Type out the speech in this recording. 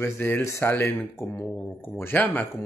De él salen como llama, como